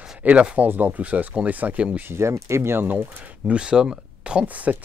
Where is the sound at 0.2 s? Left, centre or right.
Right.